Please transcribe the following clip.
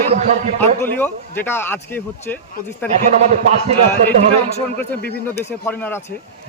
আটদলীয়, যেটা আজকে হচ্ছে 25 তারিখে। এই টিমে অংশগ্রহণ করেছেন বিভিন্ন দেশের ফরেনার আছে।